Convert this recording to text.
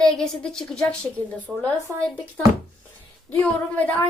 LGS'de çıkacak şekilde sorulara sahip bir kitap diyorum ve de aynı.